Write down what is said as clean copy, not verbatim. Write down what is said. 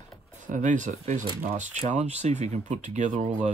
So there's a nice challenge. See if you can put together all those.